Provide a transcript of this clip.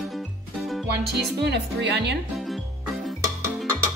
1 teaspoon of 3 onion.